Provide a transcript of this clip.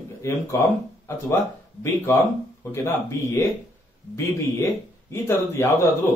MCom ಅಥವಾ BCom, ಓಕೆನಾ, BA, BBA ಈ ತರದ್ದು ಯಾವ್ದಾದ್ರು.